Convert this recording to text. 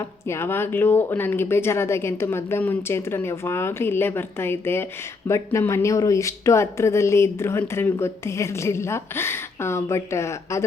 ಯಾವಾಗಲೂ ನನಗೆ ಬೇಜಾರಾದಾಗಂತೂ, ಮದುವೆ ಮುಂಚೆ ಅಂತೂ ನಾನು ಯಾವಾಗಲೂ ಇಲ್ಲೇ ಬರ್ತಾಯಿದ್ದೆ. ಬಟ್ ನಮ್ಮ ಮನೆಯವರು ಇಷ್ಟು ಹತ್ರದಲ್ಲಿ ಇದ್ದರು ಅಂತ ನಮಗೆ ಗೊತ್ತೇ ಇರಲಿಲ್ಲ. ಬಟ್ ಆದರೂ.